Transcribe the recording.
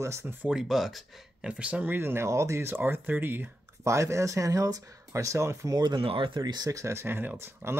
Less than 40 bucks. And for some reason now all these R35S handhelds are selling for more than the R36S handhelds. I'm